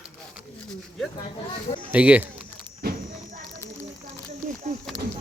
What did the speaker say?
हे घे.